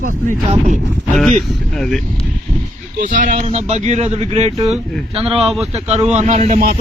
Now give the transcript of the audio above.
వస్తున్నాయి చేపలు. అది ఇంకోసారి ఎవరన్నా భగీరథుడు గ్రేట్, చంద్రబాబు వస్తే కరువు అన్నారంటే మాత్రం.